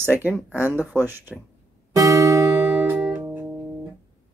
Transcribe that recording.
Second and the first string.